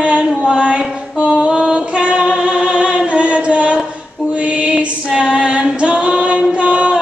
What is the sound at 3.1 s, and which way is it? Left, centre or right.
Chant, right.